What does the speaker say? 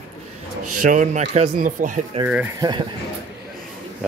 Showing my cousin the flight.